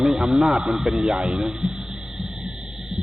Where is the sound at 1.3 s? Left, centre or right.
Right.